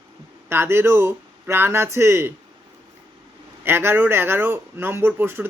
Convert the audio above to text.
তাদেরও প্রাণ আছে। 11-র 11 নম্বর প্রশ্ন।